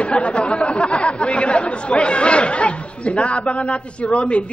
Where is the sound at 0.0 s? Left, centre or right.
Left.